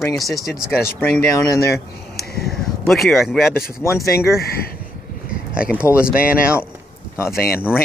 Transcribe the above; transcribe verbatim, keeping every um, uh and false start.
Spring assisted. It's got a spring down in there. Look here, I can grab this with one finger. I can pull this van out. Not van,